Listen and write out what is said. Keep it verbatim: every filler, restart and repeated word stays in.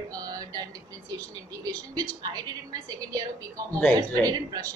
uh, done differentiation, integration, which I did in my second year of B Com honors, but Right, right. didn't brush.